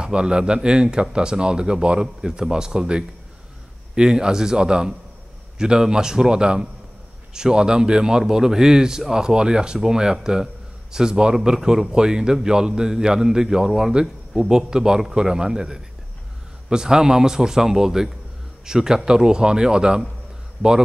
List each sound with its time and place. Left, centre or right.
0.0 s speech: centre